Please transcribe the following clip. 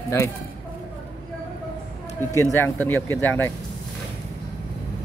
Đây. Đi Kiên Giang, Tân Hiệp Kiên Giang đây.